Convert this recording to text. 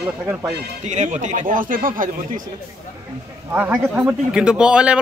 Kintu bo o level.